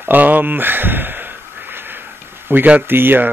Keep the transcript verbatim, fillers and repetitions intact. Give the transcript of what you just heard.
Um, we got the uh,